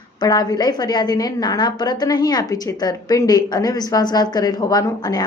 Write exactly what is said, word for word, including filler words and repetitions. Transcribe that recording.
પડાવી લઈ ફરિયાદીને નાણાં પરત નહીં આપી છેતરપિંડી અને વિશ્વાસઘાત કરેલ હોવાનું અને.